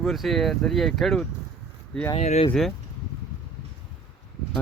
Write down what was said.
છે દરિયાઈ ખેડૂત, એ અહીંયા રહે છે.